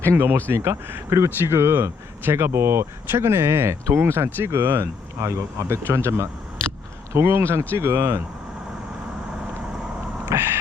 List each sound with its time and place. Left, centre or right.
0.2 s speech: right
0.5 s speech: right
3.1 s speech: right
5.2 s speech: right
10.3 s a sound: right